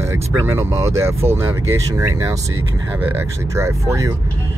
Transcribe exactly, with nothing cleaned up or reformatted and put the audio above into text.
Experimental mode, they have full navigation right now, so you can have it actually drive for you.